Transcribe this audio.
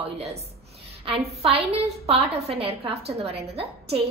Spoilers. And final part of an aircraft എന്ന് പറയുന്നത് tail.